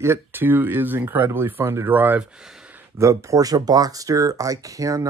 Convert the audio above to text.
It too is incredibly fun to drive. The Porsche Boxter, I cannot